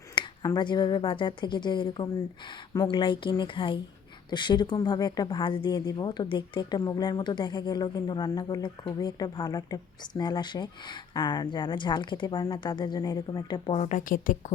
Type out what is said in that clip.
আমরা যেভাবে বাজার থেকে যে এরকম মোগলাই কিনে খাই, তো সেরকমভাবে একটা ভাজ দিয়ে দিব। তো দেখতে একটা মোগলাইয়ের মতো দেখা গেল, কিন্তু রান্না করলে খুবই একটা ভালো একটা স্মেল আসে। আর যারা ঝাল খেতে পারে না তাদের জন্য এরকম একটা পরোটা খেতে খুব।